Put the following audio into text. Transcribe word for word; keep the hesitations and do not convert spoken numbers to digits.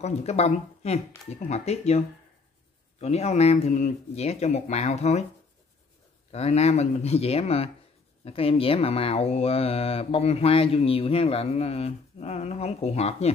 Có những cái bông ha, những cái họa tiết vô. Còn nếu áo nam thì mình vẽ cho một màu thôi. Trời, nam mình mình vẽ mà các em vẽ mà màu bông hoa vô nhiều ha là nó, nó không phù hợp nha.